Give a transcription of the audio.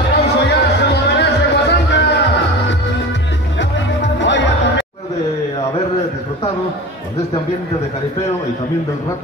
Aplauso ya se lo merece Huasanga. Vaya también. De haber disfrutado con este ambiente de jaripeo y también del rato.